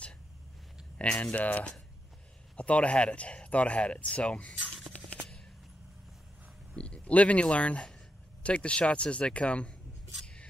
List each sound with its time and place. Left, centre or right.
0.9 s speech: centre
6.7 s speech: centre